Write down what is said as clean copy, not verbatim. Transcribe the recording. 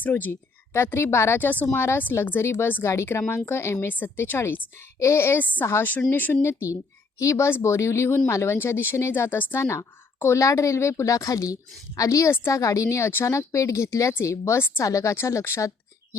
रोजी रात्री 12च्या सुमारास लक्झरी बस गाडी क्रमांक MH 47 AS 6003 ही बस बोरिवलीहून मालवणच्या दिशेने जात असताना कोलाड रेल्वे पुलाखाली आली असता गाडीने अचानक पेट घेतल्याचे बस चालकाच्या लक्षात.